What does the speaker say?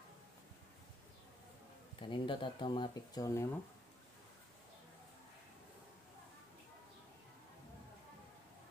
Kanindot atong mga picture nimo.